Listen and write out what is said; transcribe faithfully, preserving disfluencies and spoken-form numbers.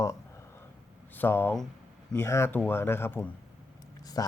สองมี ห้า ตัวนะครับผม